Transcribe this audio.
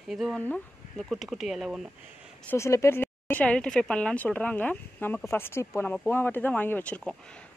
இது ஒன்று, இந்த குட்டி குட்டி இலை ஒன்று. ஸோ சில பேர் லீஃப் ஐடென்டிஃபை பண்ணலான்னு சொல்கிறாங்க. நமக்கு ஃபஸ்ட்டு இப்போ நம்ம போன வாட்டி தான் வாங்கி வச்சுருக்கோம்.